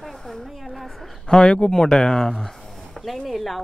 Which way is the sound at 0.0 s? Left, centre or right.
Centre.